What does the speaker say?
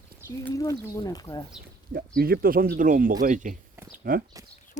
이건 누구네 거야? 야, 이 집도 손주 들어오면 먹어야지. 어?